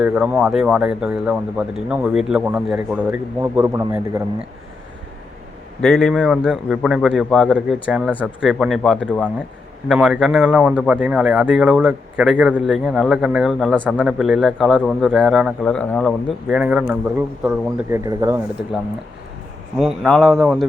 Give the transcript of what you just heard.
இருக்கிறோமோ அதே வாடகை தொகையில் தான் வந்து பார்த்துட்டிங்கன்னா உங்கள் வீட்டில் கொண்டு வந்து இறக்கி விட வரைக்கும் மூணு பொறுப்பு நம்ம ஏற்றுக்கிறோமுங்க. டெய்லியுமே வந்து விற்பனை பதிவை பார்க்குறதுக்கு சேனலை சப்ஸ்கிரைப் பண்ணி பார்த்துட்டு வாங்க. இந்த மாதிரி கன்றுகள்லாம் வந்து பார்த்திங்கன்னா அதிக அளவில் கிடைக்கிறது இல்லைங்க. நல்ல கன்றுகள், நல்ல சந்தன பிள்ளையில் கலர் வந்து ரேரான கலர். அதனால் வந்து வேணுங்கிற நண்பர்கள் தொடர்பு கொண்டு கேட்டு எடுக்கிறவங்க எடுத்துக்கலாமுங்க. நாலாவதாக வந்து.